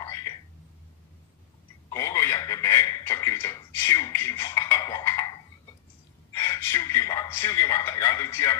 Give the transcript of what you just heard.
嘅。嗰個人嘅名就叫做蕭建華。蕭建華，蕭建華大家都知啦。